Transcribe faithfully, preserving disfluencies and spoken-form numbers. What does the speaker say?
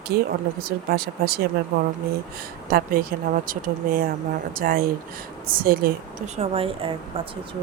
কি অন্য কিছুর পাশাপাশি আমার বড় মেয়ে, তারপরে এখানে আমার ছোট মেয়ে, আমার জায়ের ছেলে, তো সবাই এক বাসে।